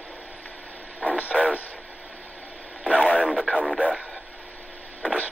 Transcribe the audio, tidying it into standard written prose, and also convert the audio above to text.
And says, "Now I am become death, the